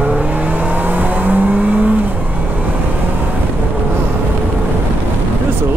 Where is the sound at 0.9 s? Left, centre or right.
Right.